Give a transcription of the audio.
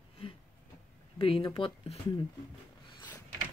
Brino pot.